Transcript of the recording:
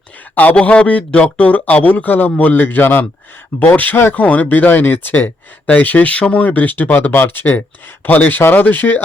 আবহাওয়াবিদ doctor Abul Kalam Mallick জানান, বর্ষা এখন বিদায় নিচ্ছে, তাই শেষ সময় বৃষ্টিপাত বাড়ছে। ফলে সারা দেশে।